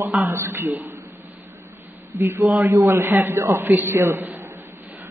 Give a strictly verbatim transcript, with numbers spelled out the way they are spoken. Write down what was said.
Ask you, before you will have the official.